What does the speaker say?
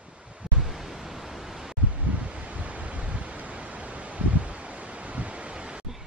(no speech)